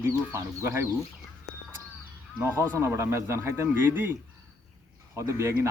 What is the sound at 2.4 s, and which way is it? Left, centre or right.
Speech, right.